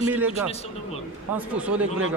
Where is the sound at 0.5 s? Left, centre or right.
Centre.